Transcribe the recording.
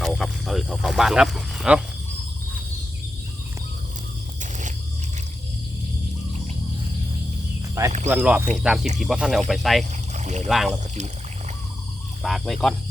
เอาครับเอาเข้าบ้านครับเอา ไปส่วนรอบนี่ตามสิบสิบว่าท่านเอาไปใส่เดี๋ยวล่างแล้วก็สี ตากไว้ก่อน